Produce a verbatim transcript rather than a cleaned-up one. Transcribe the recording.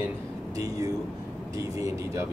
D U, D V, and D W.